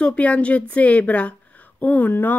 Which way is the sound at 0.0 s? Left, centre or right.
Centre.